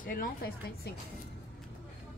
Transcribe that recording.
Ele não tem 75.